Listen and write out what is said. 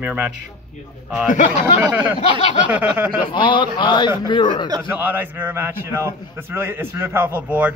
Mirror match. The Odd Eyes Mirror. The Odd Eyes Mirror match, you know. It's really powerful board.